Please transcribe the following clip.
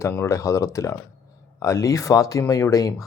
തങ്ങളുടെ ഹദ്റത്തിലാണ്. അലി ഫാത്തിമയുടെയും.